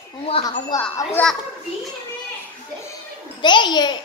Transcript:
Wow. There you're.